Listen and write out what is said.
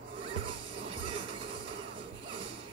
(no speech)